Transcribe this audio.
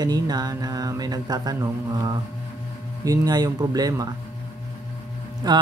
Kanina na may nagtatanong, yun nga yung problema.